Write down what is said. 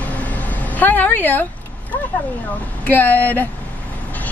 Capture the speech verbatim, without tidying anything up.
Hi, how are you? Good, how are you? Good.